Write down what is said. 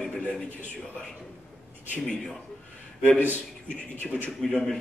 Birbirlerini kesiyorlar. 2 milyon. Ve biz 2,5 milyon.